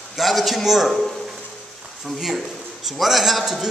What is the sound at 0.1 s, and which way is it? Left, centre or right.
A man's voice, centre.